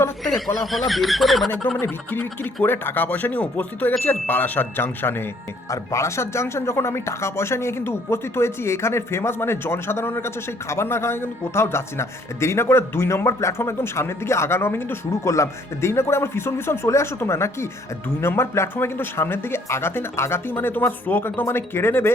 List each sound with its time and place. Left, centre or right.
0.3 s speech: centre
1.8 s speech: left
5.7 s speech: left
15.2 s speech: left